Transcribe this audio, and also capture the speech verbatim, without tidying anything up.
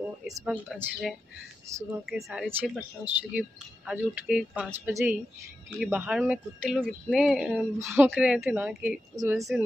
इस वक्त बज रहे सुबह के साढ़े छः, बट मैं चूँकि आज उठ गई पाँच बजे ही, क्योंकि बाहर में कुत्ते लोग इतने भौंक रहे थे ना कि उस वजह से।